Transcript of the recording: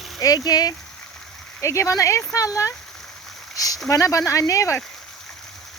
Ege. Ege bana el salla. Şşt, bana anneye bak.